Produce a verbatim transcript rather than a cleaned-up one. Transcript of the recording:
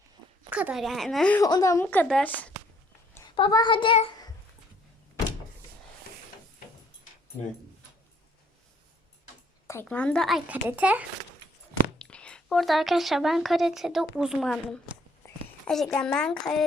Bu kadar yani. Odam bu kadar. Baba hadi. Ne? Tekvando, ay karate. Bu arada arkadaşlar ben karatede uzmanım. Gerçekten ben karate.